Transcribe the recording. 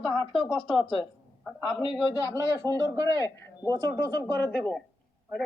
তো হাঁটতেও কষ্ট হচ্ছে। আপনি ওই যে আপনাকে সুন্দর করে গোসল টোসল করে দেবো।